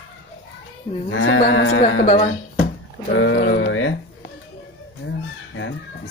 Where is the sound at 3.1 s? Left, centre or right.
Left.